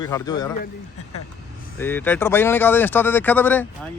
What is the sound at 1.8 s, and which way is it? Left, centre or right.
Speech, centre.